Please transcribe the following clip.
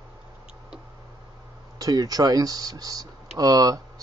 To your Tritons.